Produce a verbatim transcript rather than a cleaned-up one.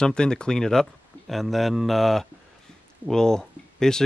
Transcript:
Something to clean it up, and then uh, we'll basically